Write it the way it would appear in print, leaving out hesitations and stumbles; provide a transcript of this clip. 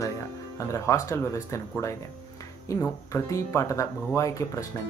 ಅಂದರೆ ಹಾಸ್ಟೆಲ್ ವ್ಯವಸ್ಥೆಯೂ ಕೂಡ ಇದೆ. ಇನ್ನು ಪ್ರತಿ ಪಾಠದ ಬಹು ಆಯ್ಕೆ ಪ್ರಶ್ನೆ.